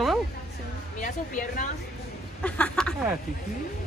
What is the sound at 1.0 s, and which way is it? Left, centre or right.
Speech, left.